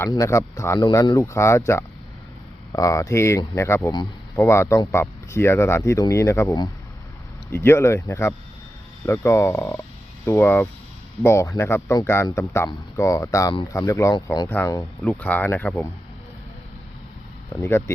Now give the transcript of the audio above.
นะครับฐานตรงนั้นลูกค้าจะ เทเองนะครับผมเพราะว่าต้องปรับเคลียร์สถานที่ตรงนี้นะครับผม อีกเยอะเลยนะครับ แล้วก็ ตัว บ่อนะครับต้องการต่ำๆก็ตามคำเรียกร้องของทางลูกค้านะครับผม ตอนนี้ก็ติด